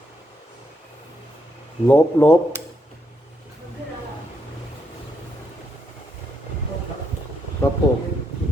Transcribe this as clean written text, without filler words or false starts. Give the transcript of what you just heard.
ลบลบ ครับผม